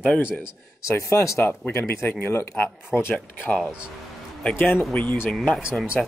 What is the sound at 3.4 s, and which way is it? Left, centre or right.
Speech, centre.